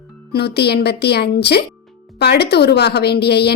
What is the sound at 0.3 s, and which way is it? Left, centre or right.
Speech, left.